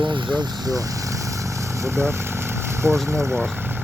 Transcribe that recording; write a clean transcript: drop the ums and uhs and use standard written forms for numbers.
Вже все. Буде по жнивах.